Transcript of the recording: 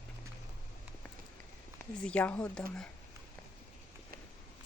З ягодами.